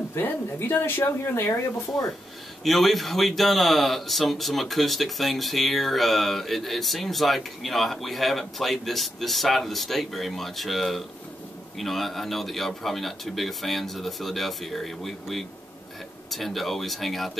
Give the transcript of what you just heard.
Have you done a show here in the area before? You know, we've done some acoustic things here. It seems like, you know, we haven't played this side of the state very much. You know, I know that y'all are probably not too big of fans of the Philadelphia area. We tend to always hang out there.